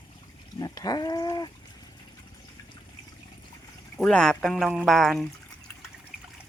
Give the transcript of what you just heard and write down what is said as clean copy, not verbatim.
นะคะ กุหลาบกำลังบาน